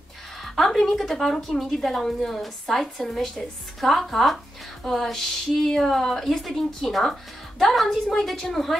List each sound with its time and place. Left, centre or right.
0.4 s speech: centre
4.8 s a sound: centre
5.7 s speech: centre